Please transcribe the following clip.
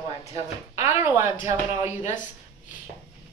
I don't know why I'm telling all you this.